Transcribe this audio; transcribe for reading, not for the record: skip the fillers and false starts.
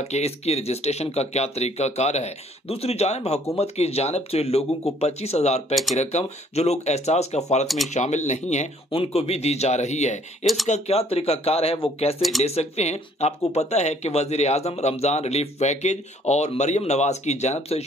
कि इसकी रजिस्ट्रेशन का क्या तरीकाकार है। दूसरी जानिब हुकूमत की जानिब से लोगों को 25,000 रुपये की रकम जो लोग एहसास कफ़ालत में शामिल नहीं है उनको भी दी जा रही है। इसका क्या तरीकाकार है, वो कैसे ले सकते हैं? आपको पता है कि वज़ीर आज़म रमज़ान रिलीफ पैकेज और मरियम नवाज की जानिब से।